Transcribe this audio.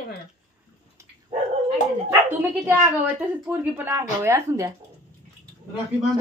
तुम्ही किती आगाव आहे तशीच पोरगी पण आगाव आहे, असून द्या. राखी बांध.